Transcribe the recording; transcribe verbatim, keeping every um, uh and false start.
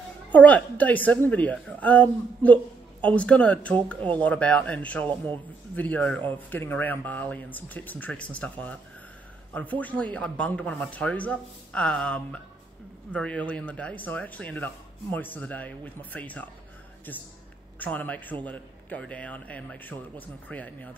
All right, day seven video. Um, look, I was gonna talk a lot about and show a lot more video of getting around Bali and some tips and tricks and stuff like that. Unfortunately, I bunged one of my toes up um, very early in the day, so I actually ended up most of the day with my feet up, just trying to make sure that it go down and make sure that it wasn't gonna create any other